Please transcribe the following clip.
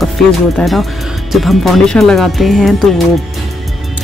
Face होता है ना, जब हम फाउंडेशन लगाते हैं तो वो।